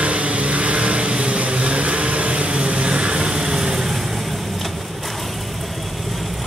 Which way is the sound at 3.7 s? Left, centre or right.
Centre.